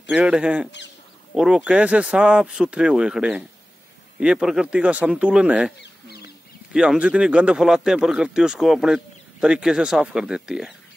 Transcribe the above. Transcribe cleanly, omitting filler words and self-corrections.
पेड़ हैं और वो कैसे साफ सुथरे हुए खड़े हैं। ये प्रकृति का संतुलन है कि हम जितनी गंद फैलाते हैं प्रकृति उसको अपने तरीके से साफ कर देती है।